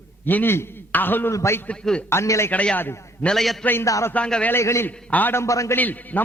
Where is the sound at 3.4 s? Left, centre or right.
Centre.